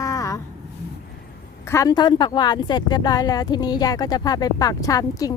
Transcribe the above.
ค้ำต้นผักหวานเสร็จเรียบร้อยแล้ว ทีนี้ยายก็จะพาไปปักชำกิ่ง